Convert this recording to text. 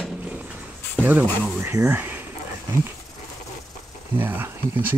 The other one over here, I think. Yeah, you can see.